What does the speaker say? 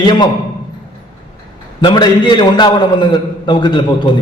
നിയമം നമ്മുടെ ഇന്ത്യയിൽ ഉണ്ടാവണമെന്ന് നമുക്ക് ചിലപ്പോൾ തോന്നി.